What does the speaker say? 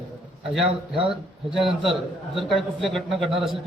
ह्याच्यानंतर जर काही कुठल्या घटना घडणार असेल.